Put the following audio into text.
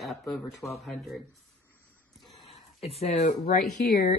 Up over 1,200. And so right here